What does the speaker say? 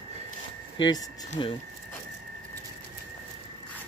Here's two.